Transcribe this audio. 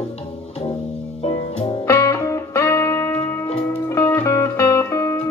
(no speech)